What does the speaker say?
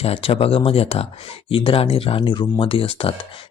आजच्या भागामध्ये आता इंद्रा आणि राणी रूममध्ये असतात.